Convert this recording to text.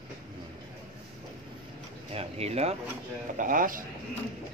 Ayan, hila, pataas.